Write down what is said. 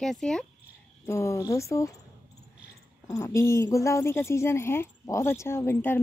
कैसे हैं आप? तो दोस्तों अभी गुलदाउदी का सीज़न है, बहुत अच्छा विंटर।